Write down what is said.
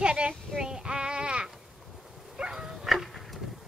Scream. Ah.